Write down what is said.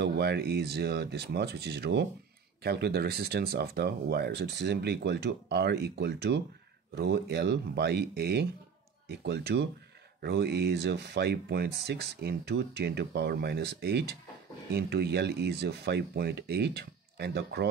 The wire is this much, which is rho. Calculate the resistance of the wire. So it's simply equal to R equal to rho L by A equal to rho is 5.6 into 10 to power minus 8 into L is 5.8, and the cross.